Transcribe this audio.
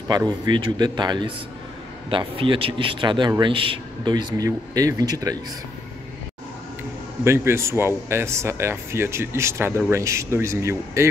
Para o vídeo detalhes da Fiat Strada Ranch 2023. Bem pessoal, essa é a Fiat Strada Ranch 2023.